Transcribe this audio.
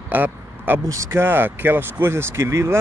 A buscar aquelas coisas que li lá.